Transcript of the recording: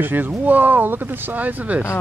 She is. Whoa, look at the size of it.